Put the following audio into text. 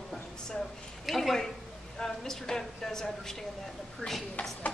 Run. So anyway, Mr. Duck does understand that and appreciates that.